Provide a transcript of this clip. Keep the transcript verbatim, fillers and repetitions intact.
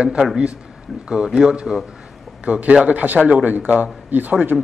렌탈 리, 그, 리어, 그, 그 계약을 다시 하려고 그러니까 이 서류 좀.